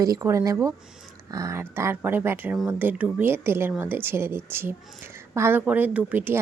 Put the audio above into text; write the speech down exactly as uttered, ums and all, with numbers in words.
তৈরি করে নেব। আর তারপরে ব্যাটারের মধ্যে ডুবিয়ে তেলের মধ্যে ছেড়ে দিচ্ছি। ভালো করে দু পিটি।